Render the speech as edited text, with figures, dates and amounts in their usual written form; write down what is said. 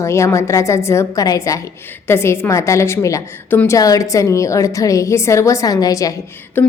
या मंत्राचा जप करायचा आहे. तसेच माता लक्ष्मीला तुमच्या अडचणी, अडथळे हे सर्व सांगायचे आहे.